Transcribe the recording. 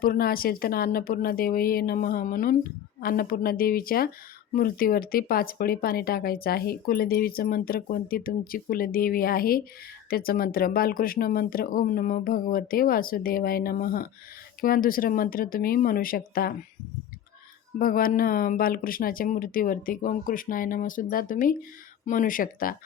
पूर्ण असेल तर अन्नपूर्णा देवी नमः म्हणून अन्नपूर्णा देवीच्या मूर्तीवरती 5 पळी पाणी टाकायचं आहे. कुलदेवीचं मंत्र कोणती तुमची कुलदेवी आहे त्याचं मंत्र, बालकृष्ण मंत्र ओम नमो भगवते वासुदेवाय नमः किंवा दुसरं मंत्र तुम्ही म्हणू शकता. भगवान बालकृष्णाच्या मूर्तीवरती ओम कृष्णाय नमः सुद्धा तुम्ही म्हणू शकता.